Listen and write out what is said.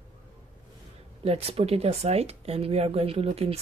Let's put it aside and we are going to look